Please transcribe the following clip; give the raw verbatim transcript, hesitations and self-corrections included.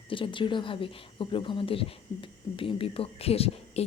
যেটা দৃঢ়ভাবে ও প্রভু আমাদের বিপক্ষের এই।